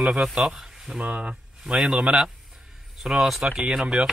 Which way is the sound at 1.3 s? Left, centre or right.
Centre.